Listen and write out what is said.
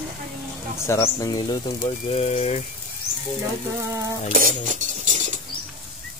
Ang sarap ng nilutong burger. Ayan o.